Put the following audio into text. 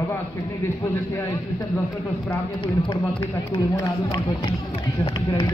Vás všechny k dispozici a jestli jsem zaslechl správně tu informaci, tak tu limonádu tam točí účastník rally.